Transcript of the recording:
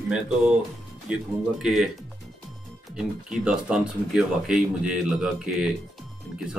मैं तो ये कहूँगा कि इनकी दास्तान सुन के वाकई मुझे लगा कि इनके साथ।